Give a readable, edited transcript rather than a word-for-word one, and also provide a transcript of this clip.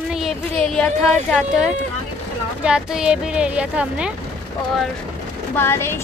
हमने ये भी ले लिया था जाते हुए, जाते हुए ये भी ले लिया था हमने। और बारिश।